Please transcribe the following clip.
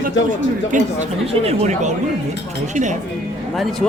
괜찮으시네 보니까 얼굴이 뭐 좋으시네. 많이 좋아.